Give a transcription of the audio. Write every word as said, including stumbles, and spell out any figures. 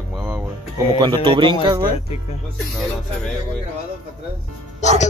Mueva, güey. Como cuando tú brincas, güey. No, no se ve, güey. Grabado para atrás.